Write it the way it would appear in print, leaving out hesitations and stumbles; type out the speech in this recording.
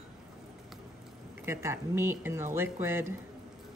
Get that meat in the liquid.